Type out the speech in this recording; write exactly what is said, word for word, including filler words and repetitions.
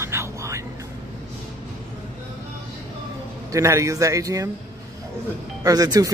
No one. Do you know how to use that A T M? Or is it too